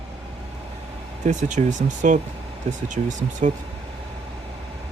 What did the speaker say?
1800, 1800.